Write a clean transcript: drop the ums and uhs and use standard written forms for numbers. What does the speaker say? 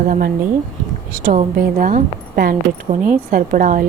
Stove మీద pan పెట్టుకొని సరిపడా ఆయిల్.